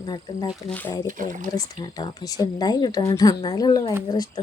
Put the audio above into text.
നട്ടുണ്ടാക്കുന്ന കാര്യമൊക്കെ ഭയങ്കര ഇഷ്ടമാണ് കേട്ടോ. പക്ഷെ ഉണ്ടായി കിട്ടണം കേട്ടോ, എന്നാലുള്ളൂ ഭയങ്കര ഇഷ്ടം.